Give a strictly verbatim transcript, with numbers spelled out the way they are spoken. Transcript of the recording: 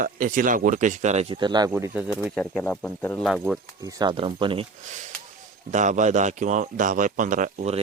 याची लागवड कशी करायची? तर लागवडीचा जर विचार केला आपण तर लागवड ही साधारणपणे दहा बाय दहा किंवा दहा बाय पंधरावर.